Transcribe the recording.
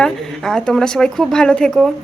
আর তোমরা সবাই খুব ভালো থেকো।